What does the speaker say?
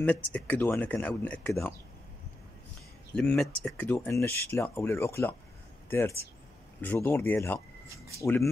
تأكدوا، أنا كنعاود ناكدها، لما تأكدوا ان الشتله او العقلة دارت الجذور ديالها ولما.